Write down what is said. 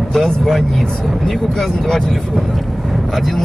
Дозвониться. У них указано два телефона. Один.